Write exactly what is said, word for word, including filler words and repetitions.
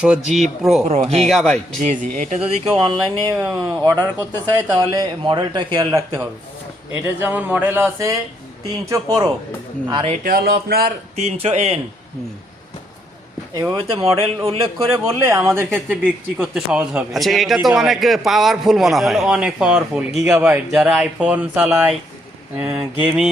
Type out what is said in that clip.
জি pro. Pro, হ্যাঁ। Gigabyte. জি জি এটা যদি কেউ অনলাইনে অর্ডার করতে চায়, তাহলে মডেলটা খেয়াল রাখতে হবে। এটা যেমন মডেল আছে তিনশো প্রো, আর এটা হলো আপনার তিনশো এন। এভাবে তো মডেল উল্লেখ করে বললে আমাদের ক্ষেত্রে বিক্রি করতে সহজ হবে। আচ্ছা, এটা তো অনেক পাওয়ারফুল মনে হয়। এটা হলো অনেক পাওয়ারফুল গিগাবাইট, যারা আইফোন চালায়, গেমিং।